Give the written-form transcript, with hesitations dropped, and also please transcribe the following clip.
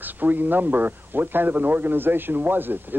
Free number. What kind of an organization was it?